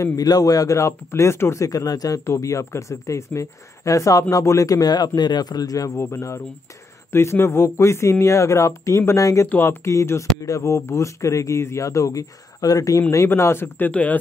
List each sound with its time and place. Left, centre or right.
0.0 s speech: left
5.9 s speech: left
9.5 s speech: left
13.3 s speech: left